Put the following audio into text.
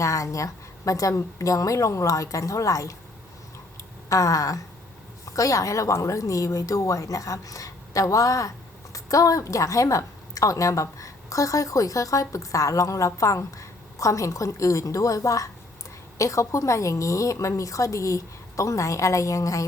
านเนี่ยมันจะยังไม่ลงรอยกันเท่าไหร่ ก็อยากให้ระวังเรื่องนี้ไว้ด้วยนะคะ แต่ว่า ก็อยากให้แบบออกแนวแบบค่อยๆคุยค่อยๆปรึกษาลองรับฟังความเห็นคนอื่นด้วยว่า เอ๊ะเขาพูดมาอย่างนี้มันมีข้อดีตรงไหนอะไรยังไง